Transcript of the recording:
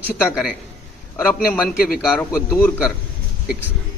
स्वच्छता करें और अपने मन के विकारों को दूर कर एक।